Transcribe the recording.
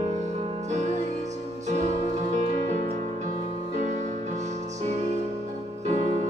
다 잊은 척 하지 않고.